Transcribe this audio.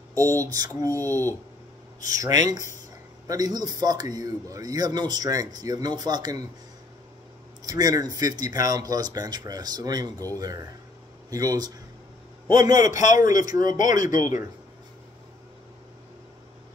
Old school strength. Buddy, who the fuck are you, buddy? You have no strength. You have no fucking 350 pound plus bench press, so don't even go there. He goes, well, I'm not a power lifter or a bodybuilder.